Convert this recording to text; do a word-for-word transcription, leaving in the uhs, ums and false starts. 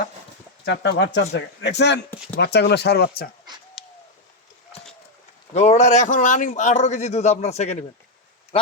চারটা বাচ্চার জায়গায় দেখছেন, বাচ্চাগুলো সার বাচ্চা। গরুটার এখন রানিং আঠারো কেজি দুধ আপনার সেকেন্ড নেবেন।